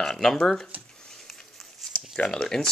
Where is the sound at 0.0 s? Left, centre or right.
Centre.